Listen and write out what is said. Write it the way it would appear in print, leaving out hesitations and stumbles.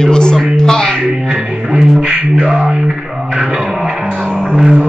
With some pop.